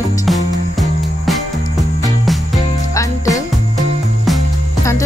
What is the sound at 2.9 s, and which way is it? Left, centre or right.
Music, centre.